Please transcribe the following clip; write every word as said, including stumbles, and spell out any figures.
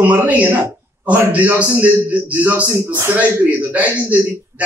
मरना ही है ना। और डिजॉक्सिन दे, डिजॉक्सिन प्रिस्क्राइब करिए तो डाइजिन दे दी।